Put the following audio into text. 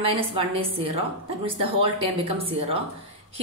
Minus 1 is 0. That means the whole term becomes 0.